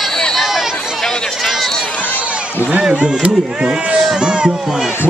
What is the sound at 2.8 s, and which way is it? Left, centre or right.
Speech, right.